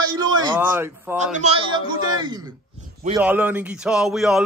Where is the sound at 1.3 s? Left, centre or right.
Centre.